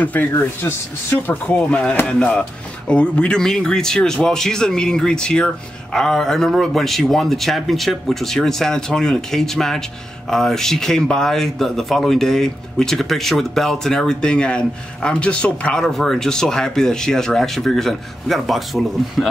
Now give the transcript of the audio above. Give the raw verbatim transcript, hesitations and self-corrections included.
Figure. It's just super cool, man. And uh, we, we do meet and greets here as well. She's done meet and greets here. Uh, I remember when she won the championship, which was here in San Antonio in a cage match. Uh, she came by the, the following day. We took a picture with the belt and everything, and I'm just so proud of her and just so happy that she has her action figures, and we got a box full of them.